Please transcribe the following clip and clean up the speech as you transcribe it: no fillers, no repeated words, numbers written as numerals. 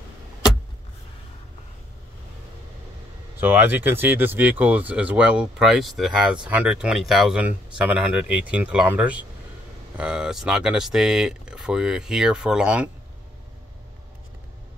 So as you can see, this vehicle is well priced. It has 120,718 kilometers. It's not going to stay for here for long.